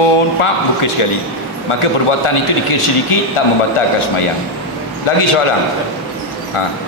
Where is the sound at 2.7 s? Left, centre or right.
Left.